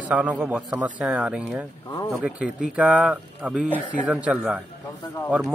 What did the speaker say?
किसानों को बहुत समस्याएं आ रही हैं क्योंकि खेती का अभी सीजन चल रहा है और।